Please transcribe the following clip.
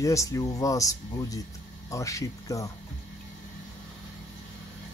Если у вас будет ошибка.